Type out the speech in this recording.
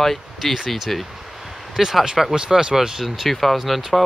DCT. This hatchback was first registered in 2012.